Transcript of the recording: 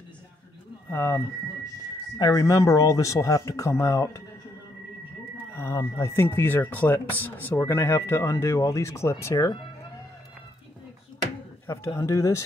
I remember all this will have to come out. I think these are clips, so we're going to have to undo all these clips here. Have to undo this.